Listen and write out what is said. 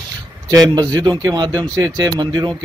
चाहे मस्जिदों के माध्यम से, चाहे मंदिरों के।